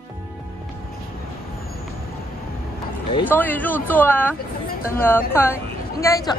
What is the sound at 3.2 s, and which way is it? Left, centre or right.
A woman's voice, centre.